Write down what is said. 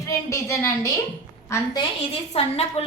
Different design అండి, అంతే. ఇది సన్న.